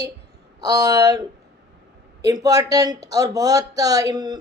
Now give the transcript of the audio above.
Important और बहुत।